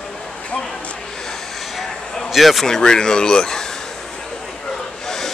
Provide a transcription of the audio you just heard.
Definitely rate another look.